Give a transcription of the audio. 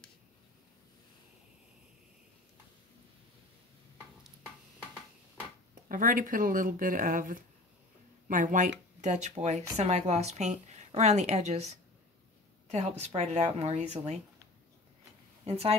I've already put a little bit of my white Dutch Boy semi-gloss paint around the edges to help spread it out more easily. Inside